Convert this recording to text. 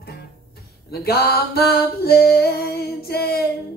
And I got my plane.